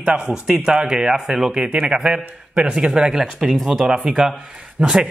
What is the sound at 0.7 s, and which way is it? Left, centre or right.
Speech, centre.